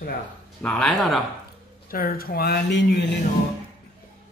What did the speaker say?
是的。哪来的这？这是从俺邻居里头。